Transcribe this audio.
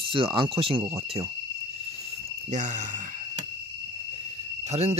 암컷인 것 같아요. 야, 다른.